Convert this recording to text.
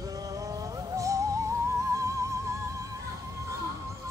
(no speech)